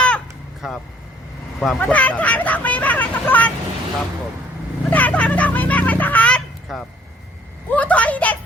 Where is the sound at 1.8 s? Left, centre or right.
Left.